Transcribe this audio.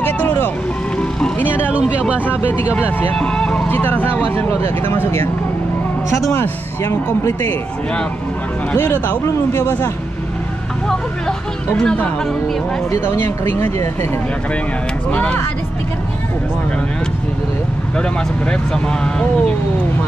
Oke dulu dong. Ini ada lumpia basah B13 ya. Cita rasa warisan keluarga. Kita masuk ya. Satu mas, yang komplite. Siap. Lu udah tahu belum lumpia basah? Aku belum. Oh, belum tahu. Lumpia basah. Oh, dia taunya yang kering aja. Ya kering ya, yang Semarang. Wah, ada stikernya. Oh, stikernya. Gitu ya. Kita udah masuk Grab sama Oh,